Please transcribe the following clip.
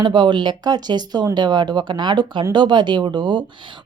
లెక్క చేస్తూ ఉండేవాడు. ఒకనాడు ఖండోబా దేవుడు.